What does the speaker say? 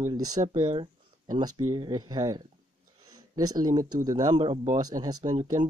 Will disappear and must be rehired. There's a limit to the number of boss enhancement you can.